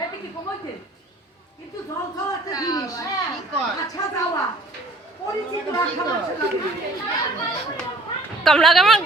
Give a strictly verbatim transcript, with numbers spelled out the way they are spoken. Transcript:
কি কমাইতে কিন্তু জল খাওয়া একটা জিনিস, আসা যাওয়া পরিচিত রাখা। কমলা কেমন?